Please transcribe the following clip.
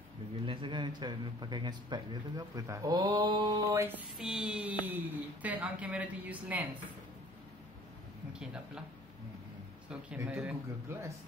Google Lens tu kan macam pakai dengan spek dia tu ke apa tak? Oh, I see. Turn on camera to use lens. Okay, tak apalah. So, kamera. Itu Google Glass.